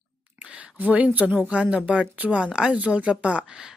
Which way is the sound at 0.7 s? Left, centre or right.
Right.